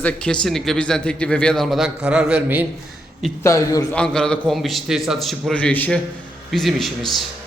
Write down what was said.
Kesinlikle bizden teklif ve fiyat almadan karar vermeyin. İddia ediyoruz, Ankara'da kombi işi, tesisat işi, proje işi bizim işimiz.